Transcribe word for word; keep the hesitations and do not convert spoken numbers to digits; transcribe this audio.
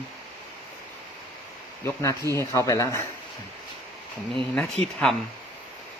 ยกหน้าที่ให้เขาไปแล้ว ผมมีหน้าที่ทำ